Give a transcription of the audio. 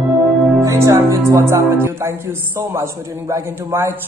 Hey champions, what's up with you? Thank you so much for tuning back into my